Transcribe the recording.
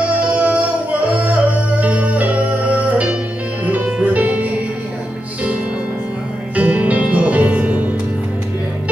Worthy of praise. Oh Lord.